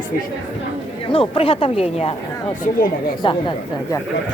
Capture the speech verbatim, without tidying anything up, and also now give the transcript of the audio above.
Ну, приготовлення. От. Солома, да, соломка. Да, да, да, дякую.